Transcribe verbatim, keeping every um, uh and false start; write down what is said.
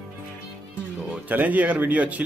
तो चलें जी, अगर वीडियो अच्छी।